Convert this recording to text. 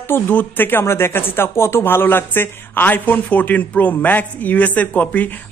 এত দূর থেকে আমরা দেখাচ্ছি, তা কত ভালো লাগছে। IPhone 14 Pro Max US এর কপি।